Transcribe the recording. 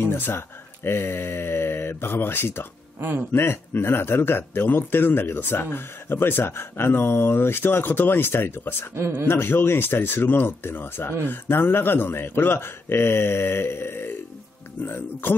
んなさ、バカバカしいと。ね、なら当たるかって思ってるんだけどさ、やっぱりさ、人が言葉にしたりとかさ、なんか表現したりするものっていうのはさ、何らかのね、これは、根